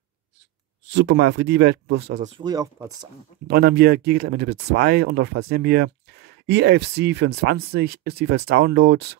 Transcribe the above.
Super Mario 3D World plus das Fury. Auf Platz 9 haben wir Giga Adventure 2 und auf Platz 10 haben wir EFC 24 ist jeweils Download.